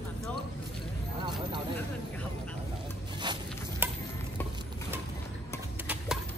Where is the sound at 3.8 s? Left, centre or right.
Centre.